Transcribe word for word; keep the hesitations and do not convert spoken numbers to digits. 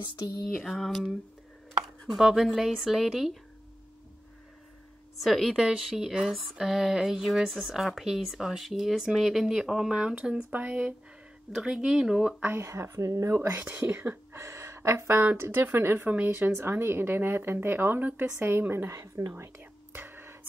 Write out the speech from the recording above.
The um, bobbin lace lady. So either she is a U S S R piece or she is made in the Ore Mountains by Dragino. I have no idea. I found different informations on the internet and they all look the same and I have no idea.